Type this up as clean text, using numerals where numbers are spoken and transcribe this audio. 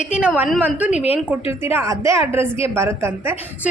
Within 1 month ನೀವೇನು ಕೊಟ್ಟಿರ್ತೀರಾ ಅದೇ ಅಡ್ರೆಸ್ಗೆ ಬರುತ್ತಂತೆ. So.